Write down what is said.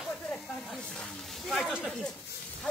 পাইছস নাকি?